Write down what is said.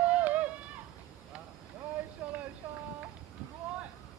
よいしょよいしょ。すごい。